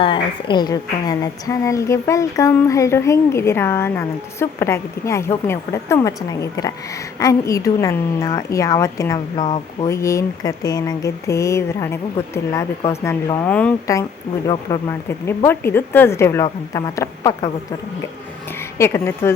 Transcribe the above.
ಎಲ್ರಿಗೂ ನನ್ನ ಚಾನಲ್ಗೆ welcome. ಎಲ್ಲರೂ ಹೆಂಗಿದ್ದೀರಾ? ನಾನಂತೂ ಸೂಪರ್ ಆಗಿದ್ದೀನಿ. I hope ನೀವು ಕೂಡ ತುಂಬ ಚೆನ್ನಾಗಿದ್ದೀರಾ. ಆ್ಯಂಡ್ ಇದು ನನ್ನ ಯಾವತ್ತಿನ ವ್ಲಾಗು, ಏನು ಕತೆ ನನಗೆ ದೇವರಾಣೆಗೂ ಗೊತ್ತಿಲ್ಲ. Because ನಾನು long time video upload ಮಾಡ್ತಿದ್ದೀನಿ. ಬಟ್ ಇದು ಥರ್ಸ್ಡೇ ವ್ಲಾಗ್ ಅಂತ ಮಾತ್ರ ಪಕ್ಕ ಗೊತ್ತು ನನಗೆ. ಯಾಕಂದರೆ.